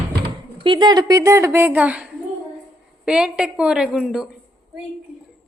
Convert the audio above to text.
ಪಿದಡ್ ಪಿದಡ್ ಬೇಗ, ಪೇಟೆಗೆ ಪೋರೆ ಗುಂಡು.